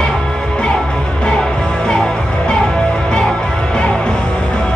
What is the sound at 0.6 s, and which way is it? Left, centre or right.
Music, centre.